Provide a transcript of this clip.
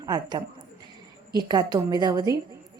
అర్థం. ఇక తొమ్మిదవది.